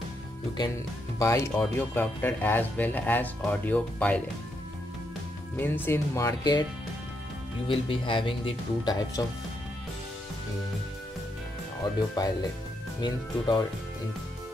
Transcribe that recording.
You can buy Audiocrafter as well as Audio Pilot. Means in market you will be having the two types of Audio Pilot, means two.